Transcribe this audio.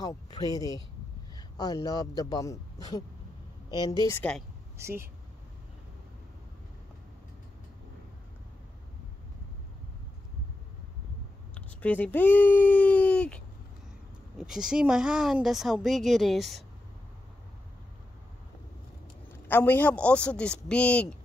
How pretty. I love the bump. And this guy, see? It's pretty big. If you see my hand, that's how big it is. And we have also this big